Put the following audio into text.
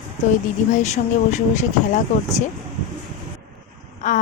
তো ওই দিদিভাইয়ের সঙ্গে বসে বসে খেলা করছে।